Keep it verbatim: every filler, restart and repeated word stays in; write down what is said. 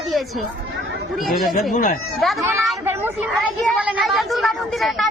দিয়েছে, পুড়িয়ে দিয়েছে। বেতবোনায়? বেতবোনায়। ফের মুসলিমরা কিছু বলে না, দুর্গা মন্দিরের।